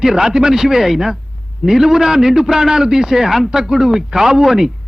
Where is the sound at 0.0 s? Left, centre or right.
Centre.